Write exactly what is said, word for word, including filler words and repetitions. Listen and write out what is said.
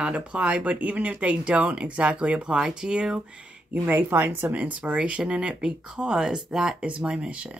Not apply, but even if they don't exactly apply to you, you may find some inspiration in it because that is my mission.